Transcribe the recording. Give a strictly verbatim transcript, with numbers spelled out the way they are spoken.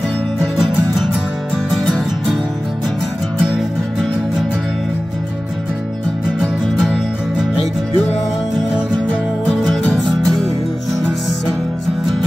Make pure on those tears, she sings.